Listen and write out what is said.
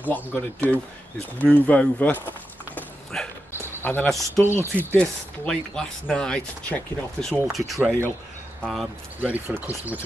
What I'm going to do is move over, and then I started this late last night, checking off this Auto-Trail, ready for a customer to